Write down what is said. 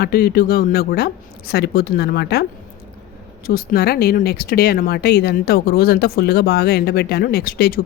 అటు ఇటుగా ఉన్నా కూడా సరిపోతుందనమాట. చూస్తున్నారా, నేను నెక్స్ట్ డే అనమాట ఇదంతా ఒక రోజంతా ఫుల్గా బాగా ఎండబెట్టాను. Next day.